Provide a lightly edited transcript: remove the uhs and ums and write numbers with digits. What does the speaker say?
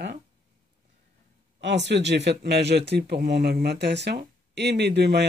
Ensuite, j'ai fait ma jetée pour mon augmentation et mes deux mailles.